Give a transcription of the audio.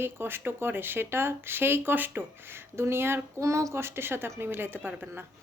কষ্ট করে, সেই কষ্ট দুনিয়ার কোনো কষ্টের সাথে আপনি মিলাইতে পারবেন না।